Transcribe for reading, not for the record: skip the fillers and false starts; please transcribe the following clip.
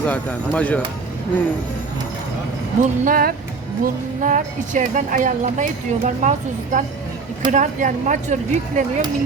Zaten majör. Bunlar içeriden ayarlama ediyorlar. Mahsustan krant yani maçör yükleniyor.